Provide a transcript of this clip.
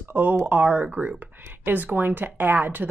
OR group is going to add to the